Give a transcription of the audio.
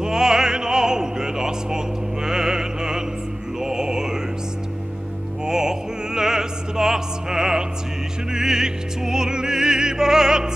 Sein Auge, das von Tränen fleußt, doch lässt das Herz sich nicht zur Liebe.